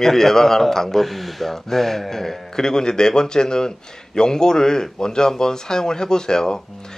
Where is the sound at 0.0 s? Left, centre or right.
Centre.